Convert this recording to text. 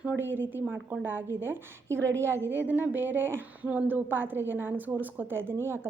ನೋಡಿ, ಈ ರೀತಿ ಮಾಡ್ಕೊಂಡಾಗಿದೆ, ಈಗ ರೆಡಿಯಾಗಿದೆ. ಇದನ್ನು ಬೇರೆ ಒಂದು ಪಾತ್ರೆಗೆ ನಾನು ಸೋರಿಸ್ಕೊತಾ ಇದ್ದೀನಿ. ಯಾಕಂದರೆ.